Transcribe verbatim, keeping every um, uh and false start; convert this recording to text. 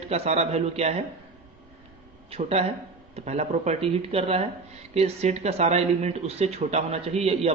का सारा वैल्यू क्या है, छोटा है। तो पहला प्रॉपर्टी हिट कर रहा है कि सेट का सारा एलिमेंट उससे छोटा होना चाहिए या।